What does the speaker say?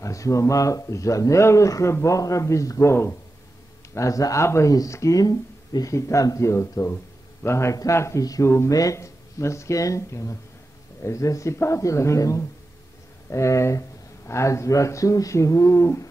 אז הוא אמר, ז'אן ערליכער בחור ביסט גאר. אז האבא הסכים וחיתנתי אותו. ואחר כך כשהוא מת, מסכן, זה סיפרתי לכם. אז רצו שהוא.